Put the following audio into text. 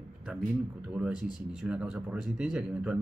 También, te vuelvo a decir, se inició una causa por resistencia que eventualmente